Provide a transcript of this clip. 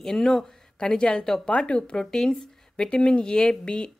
ఎన్నో ఖనిజాలతో పాటు proteins, vitamin A, B.